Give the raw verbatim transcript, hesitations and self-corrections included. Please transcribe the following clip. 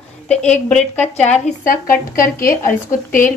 तो एक ब्रेड का चार हिस्सा कट करके और इसको तेल।